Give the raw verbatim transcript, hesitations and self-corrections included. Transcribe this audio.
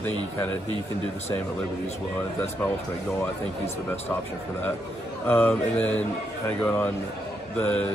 I think he kind of he can do the same at Liberty as well. And if that's my ultimate goal, I think he's the best option for that. Um, and then kind of going on the